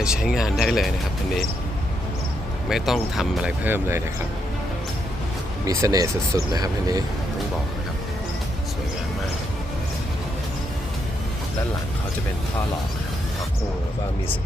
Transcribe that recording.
ใช้งานได้เลยนะครับคันนี้ ไม่ต้องทำอะไรเพิ่มเลยนะครับ มีเสน่ห์สุดๆนะครับคันนี้ต้องบอกนะครับ สวยงามมาก ด้านหลังเขาจะเป็นท่อหล่อนะครับท่อคู่แล้วก็มีส